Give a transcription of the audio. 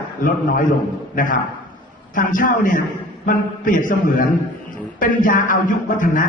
ลดน้อยลงนะครับ ถั่งเช่าเนี่ยมันเปรียบเสมือนเป็นยาอายุวัฒนะ